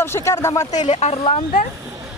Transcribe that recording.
В шикарном отеле «Орландо».